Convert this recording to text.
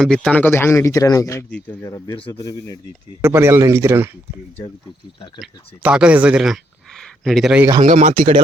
ಬಿತ್ತಾನಕದು ಹೆಂಗೆ ನಡೀತೀರ? ನಡೀತೈತಿ, ಒಂದ್ ಜರ ಬಿರ್ಸಿದ್ರೆ ಭೀ ನಡಿತೈತಿ. ರೂಪಾಯಿ ಎಲ್ಲ ನಡೀತೀರ? ಜಗ್ತೈತಿ, ತಾಕತ್ ಹೆಚ್ಚೈತಿ. ತಾಕತ್ ಹೆಚ್ಚೈತ್ರಿ, ನಡೀತೀರ. ಈಗ ಹಂಗೆ ಮತ್ತೆ ಈ ಕಡೆ.